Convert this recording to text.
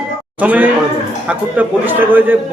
প্রথমে ঠাকুরটা প্রতিষ্ঠা করেছে।